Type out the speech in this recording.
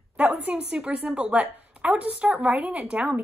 That one seems super simple, but I would just start writing it down.